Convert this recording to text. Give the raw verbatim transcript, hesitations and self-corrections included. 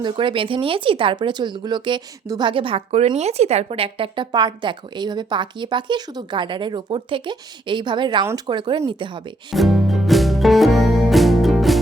সুন্দর করে বেঁধে নিয়েছি। তারপরে চুলগুলোকে দুভাগে ভাগ করে নিয়েছি। তারপর একটা একটা পার্ট দেখো এইভাবে পাকিয়ে পাকিয়ে শুধু গার্ডারের ওপর থেকে এইভাবে রাউন্ড করে করে নিতে হবে।